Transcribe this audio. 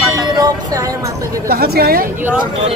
Europe से आए माता के। कहाँ से आए हैं? यूरोप से।